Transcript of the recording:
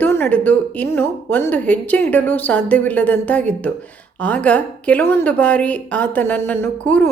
ನಡೆದು ಇನ್ನು ಒಂದು ಹೆಜ್ಜೆ ಇಡಲು ಸಾಧ್ಯವಿಲ್ಲದಂತಾಗಿತ್ತು. ಆಗ ಕೆಲವೊಂದು ಬಾರಿ ಆತ ನನ್ನನ್ನು ಕೂರುವ.